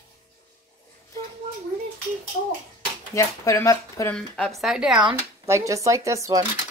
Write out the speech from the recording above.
Yep, put them upside down, just like this one.